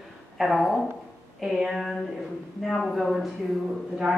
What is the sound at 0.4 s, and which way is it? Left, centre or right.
Speech, centre.